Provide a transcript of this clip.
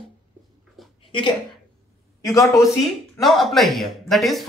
You got OC, now apply here. That is